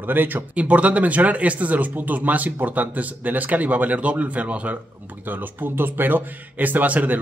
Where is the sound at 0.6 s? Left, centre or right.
Right.